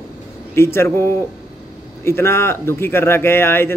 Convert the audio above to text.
Teacher को इतना दुखी कर रखा है, आए दिन।